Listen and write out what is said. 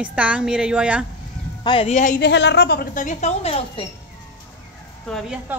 Están? Mire, yo allá. Ay, ahí dejé la ropa porque todavía está húmeda usted. Todavía está.